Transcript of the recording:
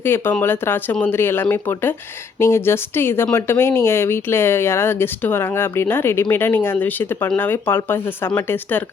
எப்போ போல் திராட்சை முந்திரி எல்லாமே போட்டு நீங்கள் ஜஸ்ட்டு இதை மட்டுமே நீங்கள் வீட்டில் யாராவது கெஸ்ட்டு வராங்க அப்படின்னா ரெடிமேடாக நீங்கள் அந்த விஷயத்தை பண்ணாவே பால் பாயசம் செம்ம டேஸ்ட்டாக இருக்குது.